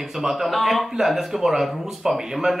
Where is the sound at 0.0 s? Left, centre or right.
Centre.